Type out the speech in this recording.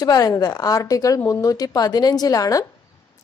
പറയുന്നത്. ആർട്ടിക്കിൾ 315-ലാണ്.